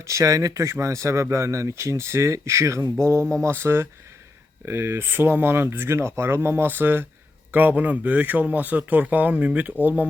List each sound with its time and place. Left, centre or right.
0.0 s a man's voice: right